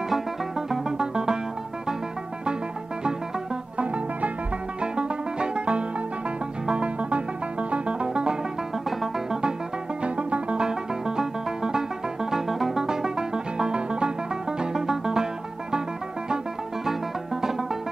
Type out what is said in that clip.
(no speech)